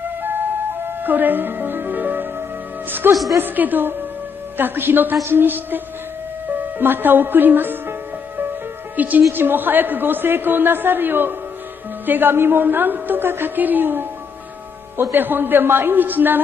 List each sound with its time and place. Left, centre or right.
0.8 s a man's voice: right
6.8 s a man's voice: right
8.9 s a man's voice: right